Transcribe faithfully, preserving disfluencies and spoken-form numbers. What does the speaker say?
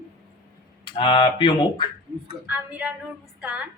আহ, প্রিয় মুখ। আমিরা নূর মুস্কান।